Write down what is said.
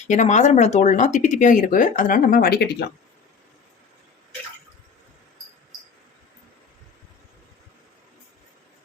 ஏன்னா மாதுளம்பழம் தோல்லாம் திப்பி திப்பியாக இருக்குது, அதனால நம்ம வடிகட்டிக்கலாம்.